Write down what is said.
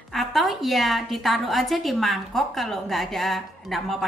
Atau ya ditaruh aja di mangkok kalau nggak ada, nggak mau.